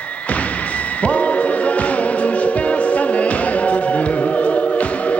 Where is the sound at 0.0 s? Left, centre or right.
Left.